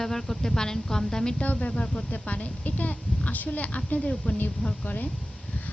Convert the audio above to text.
ব্যবহার করতে পারেন, কম দামিটাও ব্যবহার করতে পারেন। এটা আসলে আপনাদের উপর নির্ভর করে।